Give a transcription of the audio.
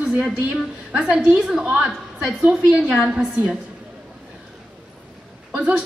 Sehr dem, was an diesem Ort seit so vielen Jahren passiert. Und so